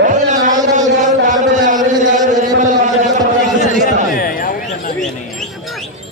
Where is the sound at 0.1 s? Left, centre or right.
Right.